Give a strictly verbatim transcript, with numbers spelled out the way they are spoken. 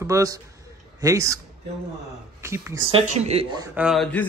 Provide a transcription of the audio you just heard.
Bus Race Keeping sete, uh,